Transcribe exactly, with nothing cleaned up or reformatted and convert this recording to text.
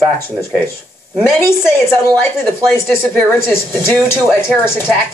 Facts in this case. Many say it's unlikely the plane's disappearance is due to a terrorist attack.